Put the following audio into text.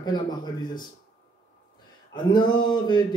Cappella mache, dieses Another.